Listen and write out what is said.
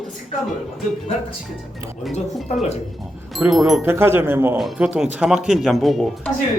색감을 완전 변화를 딱 시켰잖아요. 완전 훅 달라지네. 그리고 요 백화점에 뭐 교통 차 막힌지 안 보고. 사실.